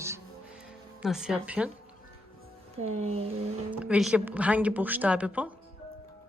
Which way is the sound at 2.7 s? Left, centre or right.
Right.